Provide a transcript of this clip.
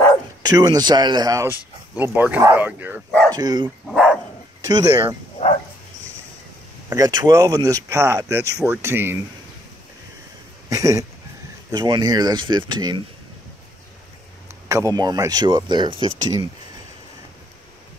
Two in the side of the house. Little barking dog there. Two. Two there. I got 12 in this pot. That's 14. There's one here. That's 15. A couple more might show up there. 15.